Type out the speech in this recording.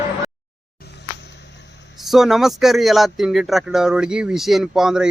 So ನಮಸ್ಕಾರ ರೀ ಎಲ್ಲ ತಿಂಡಿ ಟ್ರಕ್ಡವ್ರಿಗೆ. ವಿಷಯ ಏನಪ್ಪಾ ಅಂದ್ರೆ,